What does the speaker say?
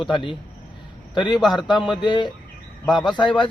होत आली, तरी भारतामध्ये बाबासाहेबांच्या.